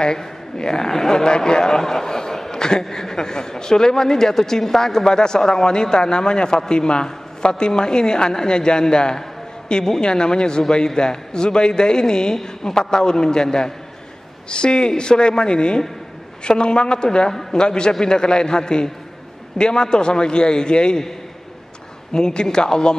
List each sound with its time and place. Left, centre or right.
0.2 s a man's voice: left
14.5 s a woman's voice: left
22.1 s a man's voice: left